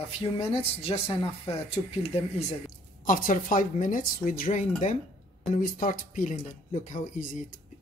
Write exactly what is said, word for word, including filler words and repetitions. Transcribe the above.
A few minutes, just enough uh, to peel them easily. After five minutes, we drain them and we start peeling them. Look how easy it.